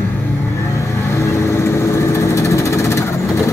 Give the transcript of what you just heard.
(no speech)